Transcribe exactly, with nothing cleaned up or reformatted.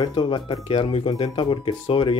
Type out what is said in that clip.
Esto va a estar quedar muy contenta porque el sobre